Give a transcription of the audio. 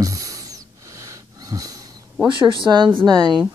What's your son's name?